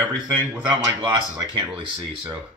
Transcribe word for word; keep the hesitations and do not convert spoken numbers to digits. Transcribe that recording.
Everything. Without my glasses, I can't really see, so.